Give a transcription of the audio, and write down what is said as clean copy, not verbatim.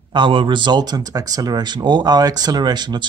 Our resultant acceleration, or our acceleration, let's